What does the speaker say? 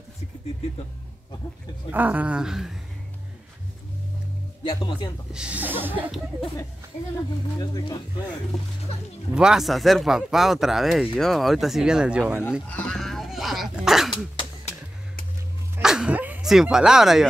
Chiquititito. Ah. Ya tomo asiento. Vas a ser papá otra vez, yo. Ahorita sí viene el Giovanni. Sin palabras, yo.